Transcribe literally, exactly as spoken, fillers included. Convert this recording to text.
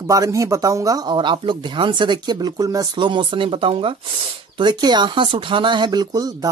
बार में ही बताऊंगा और आप लोग ध्यान से देखिए, बिल्कुल मैं स्लो मोशन में बताऊंगा। तो देखिए यहाँ से उठाना है बिल्कुल।